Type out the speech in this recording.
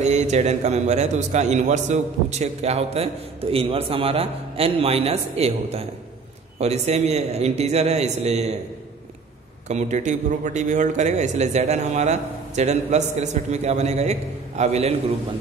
A Zn का member है तो उसका इनवर्स पूछे क्या होता है, तो इनवर्स हमारा n minus ए होता है। और इसे ये इंटीजर है इसलिए कम्यूटेटिव प्रॉपर्टी भी होल्ड करेगा, इसलिए Zn हमारा Zn plus के रिस्पेक्ट में क्या बनेगा, एक अबेलियन ग्रुप बनता।